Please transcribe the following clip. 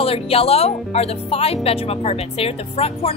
Colored yellow are the 5-bedroom apartments. They are at the front corner.